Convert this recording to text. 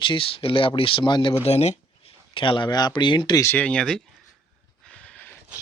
એટલે આપણી સમાજને બધાને ખ્યાલ આવે. આ આપણી એન્ટ્રી છે અહીંયાથી.